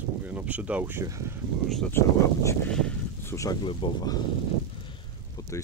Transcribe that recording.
Mówię, no przydał się, bo już zaczęła być susza glebowa po tej